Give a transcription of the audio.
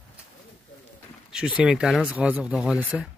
Shu sementalimiz hozir xudo xolasa.